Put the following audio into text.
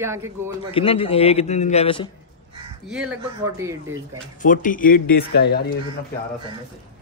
यहाँ के गोल। कितने दिन का है वैसे? ये लगभग 48 डेज का है। 48 डेज का है यार। ये कितना प्यारा सा है।